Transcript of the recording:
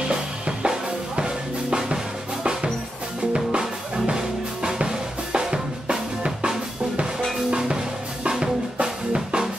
(no speech)